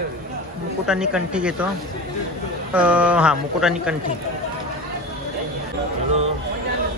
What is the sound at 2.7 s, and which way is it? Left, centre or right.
Speech, centre.